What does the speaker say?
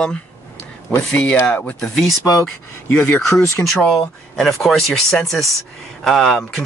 With the V-spoke, you have your cruise control, and of course your Sensus control.